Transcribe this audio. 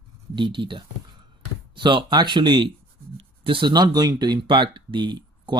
d theta. So actually, this is not going to impact the